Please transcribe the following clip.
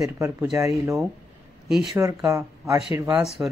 सिर पर पुजारी लोग ईश्वर का आशीर्वाद स्वरूप।